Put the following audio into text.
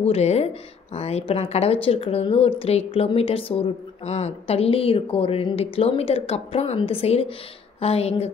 ஊர். இப்போ நான் கடை வச்சுருக்கிறது வந்து ஒரு 3 கிலோமீட்டர்ஸ் ஒரு தள்ளி இருக்கும். ஒரு 2 கிலோமீட்டருக்கு அப்புறம் அந்த சைடு எங்கள்.